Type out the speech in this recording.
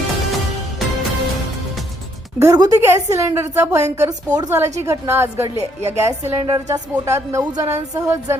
घरगुती गॅस सिलेंडरचा भयंकर स्फोट झाल्याची घटना आज घडली आहे. या गॅस सिलेंडरच्या स्फोटात 9 जणांसह.